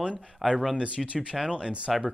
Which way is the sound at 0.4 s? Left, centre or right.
Centre.